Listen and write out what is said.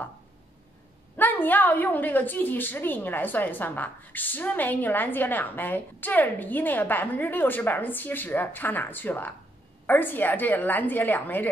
那你要用这个具体实例，你来算一算吧。10枚你拦截2枚，这离那个60%、70%差哪去了？而且这拦截2枚这。